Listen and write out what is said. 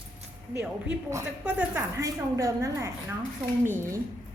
เดี๋ยวพี่ปูก็จะจัดให้ทรงเดิมนั่นแหละเนาะทรงหมี